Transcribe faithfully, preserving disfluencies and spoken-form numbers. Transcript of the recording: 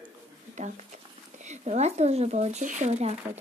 Вот так вот. У вас должно получиться вот так вот.